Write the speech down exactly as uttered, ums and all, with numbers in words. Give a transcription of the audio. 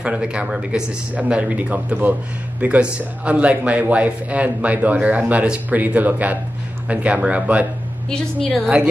Front of the camera because this is, I'm not really comfortable because unlike my wife and my daughter, I'm not as pretty to look at on camera. But You just need a little I.